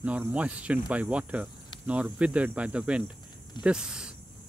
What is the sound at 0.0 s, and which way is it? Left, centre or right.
Speech, centre.